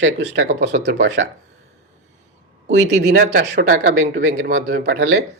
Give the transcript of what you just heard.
21 টাকা 75 পয়সা। কুয়েতি দিনার 400 টাকা ব্যাংক টু ব্যাংকের মাধ্যমে পাঠালে।